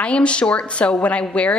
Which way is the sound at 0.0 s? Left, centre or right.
Left.